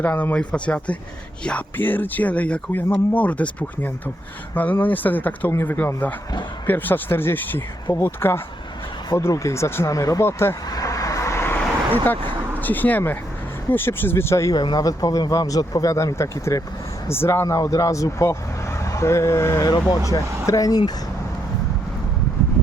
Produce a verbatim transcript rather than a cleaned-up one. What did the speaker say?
Rano mojej facjaty. Ja pierdzielę, jaką ja mam mordę spuchniętą. No ale no niestety tak to u mnie wygląda. Pierwsza czterdzieści pobudka, o drugiej zaczynamy robotę. I tak ciśniemy. Już się przyzwyczaiłem, nawet powiem wam, że odpowiada mi taki tryb. Z rana od razu po e, robocie trening.